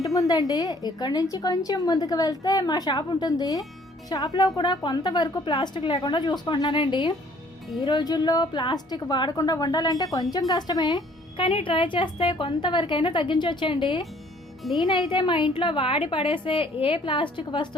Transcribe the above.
ఇంటి ముందండి. ఇక్కడ నుంచి కొంచెం ముందుకు వెళ్తే మా షాప్ ఉంటుంది. షాప్లో కూడా కొంతవరకు ప్లాస్టిక్ లేకుండా చూసుకుంటున్నానండి. ఈ రోజుల్లో ప్లాస్టిక్ వాడకుండా ఉండాలంటే కొంచెం కష్టమే, కానీ ట్రై చేస్తే కొంతవరకైనా తగ్గించవచ్చండి. నేనైతే మా ఇంట్లో వాడి పడేసే ఏ ప్లాస్టిక్ వస్తువు.